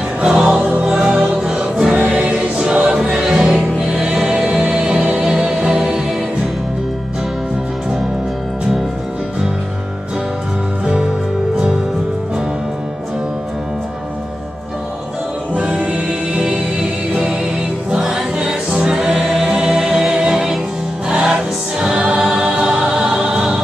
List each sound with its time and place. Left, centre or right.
0.2 s music: centre
2.0 s choir: right
2.5 s music: centre
15.5 s music: right